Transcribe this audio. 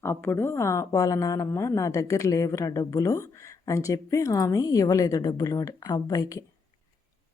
అప్పుడు వాళ్ళ నానమ్మ నా దగ్గర లేవురా డబ్బులు అని చెప్పి ఆమె ఇవ్వలేదు డబ్బులు ఆ అబ్బాయికి.